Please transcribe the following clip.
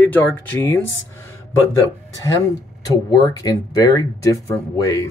Dark jeans, but that tend to work in very different ways.